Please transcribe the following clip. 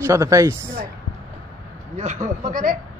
Show the face. Yo. Look at it.